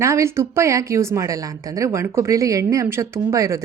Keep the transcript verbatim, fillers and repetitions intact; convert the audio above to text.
ನಾವಿಲ್ಲಿ ತುಪ್ಪ ಯಾಕೆ ಯೂಸ್ ಮಾಡಲ್ಲ ಅಂತಂದರೆ ಒಣಕೊಬ್ಬರಿಲಿ ಎಣ್ಣೆ ಅಂಶ ತುಂಬ ಇರೋದ್ರಿಂದ.